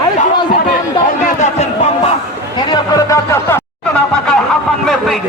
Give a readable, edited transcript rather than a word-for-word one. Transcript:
বল দিয়ে যাচ্ছেন পাম্পা, ক্লিয়ার করে দেওয়ার চেষ্টা না থাকায় হাসান মেসি।